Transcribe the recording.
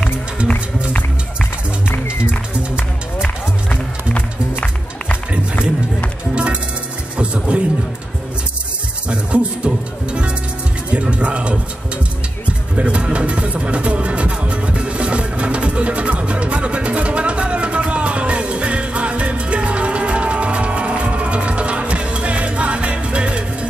El Malembe, cosa buena, para el justo y el honrado. Pero malo peligroso para todos los malvados. El Malembe, cosa buena para el justo y el honrado. Pero malo peligroso para todos los malvados. Malembe, Malembe, Malembe.